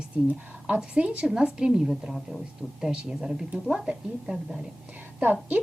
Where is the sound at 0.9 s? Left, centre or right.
Right.